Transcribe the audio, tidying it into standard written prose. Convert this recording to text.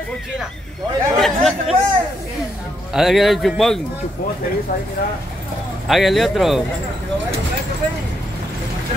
Hágale el chupón. Hágale otro.